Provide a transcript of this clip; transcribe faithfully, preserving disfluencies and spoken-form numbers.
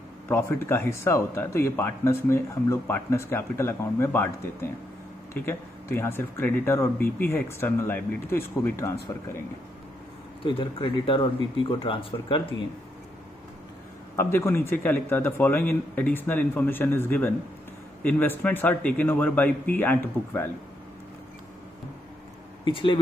Profit का हिस्सा होता है, तो ये पार्टनर्स में हम लोग partners capital account में बांट देते हैं, ठीक है। तो यहाँ सिर्फ क्रेडिटर और बीपी है, एक्सटर्नल लाइबिलिटी, तो इसको भी ट्रांसफर करेंगे। तो इधर क्रेडिटर और बीपी को ट्रांसफर कर दिए। अब देखो नीचे क्या लिखता है, the following additional information is given, investments are taken over by P at book value. पिछले।